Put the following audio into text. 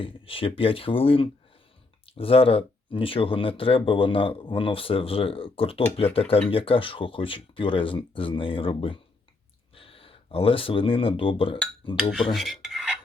Ще 5 хвилин. Зараз нічого не треба, воно все вже, картопля така м'яка, що хоч пюре з неї роби. Але свинина добре, добре.